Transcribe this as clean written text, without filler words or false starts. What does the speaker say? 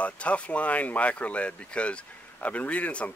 Tufline Microlead, because I've been reading some